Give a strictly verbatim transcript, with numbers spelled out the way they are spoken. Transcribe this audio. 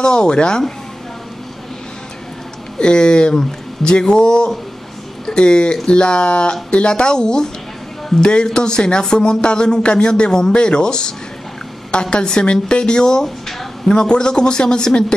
Ahora. Eh, llegó eh, la, el ataúd de Ayrton Senna fue montado en un camión de bomberos hasta el cementerio, no me acuerdo cómo se llama el cementerio.